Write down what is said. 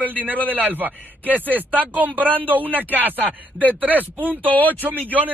El dinero del Alfa, que se está comprando una casa de 3.8 millones.